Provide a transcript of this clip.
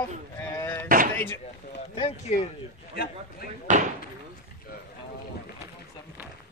And stage it. Thank you. Yeah.